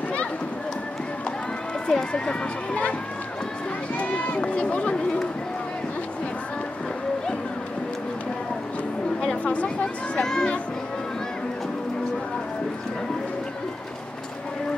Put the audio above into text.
C'est la seule qui a fait un sans faute. C'est bon, j'en ai une. Elle a fait un sans faute, c'est la première.